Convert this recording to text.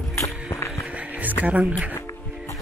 Sekarang.